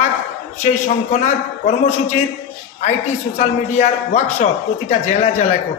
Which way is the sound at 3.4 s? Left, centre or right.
Left.